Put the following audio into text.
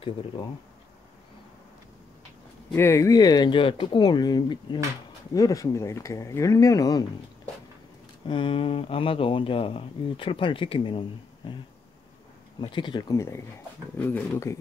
그래도. 예, 위에 이제 뚜껑을 열었습니다. 이렇게 열면은 아마도 이제 이 철판을 지키면은 아마 지켜질 겁니다. 이게 여기.